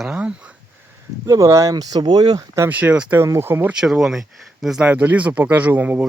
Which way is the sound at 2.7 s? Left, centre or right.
Right.